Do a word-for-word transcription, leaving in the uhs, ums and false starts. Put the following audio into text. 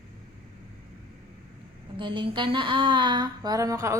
Magaling ka na ah. Para maka